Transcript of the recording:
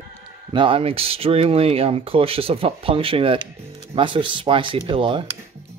Now I'm extremely cautious of not puncturing that massive spicy pillow.